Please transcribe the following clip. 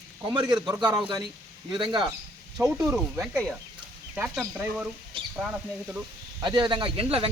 కొమ్మరిగిరి దుర్గారావు కానీ, ఈ విధంగా చౌటూరు వెంకయ్య ట్రాక్టర్ డ్రైవరు ప్రాణ స్నేహితుడు, అదేవిధంగా ఎండ్ల.